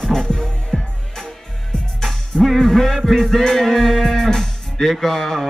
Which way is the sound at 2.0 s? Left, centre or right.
Centre.